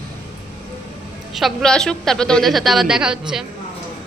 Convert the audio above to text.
সবগুলো আসুক, তারপর তোমাদের সাথে আবার দেখা হচ্ছে।